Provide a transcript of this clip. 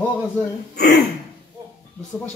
האור הזה, בסופו של